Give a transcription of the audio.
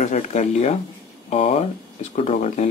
Set कर लिया और इसको ड्रॉ करते हैं।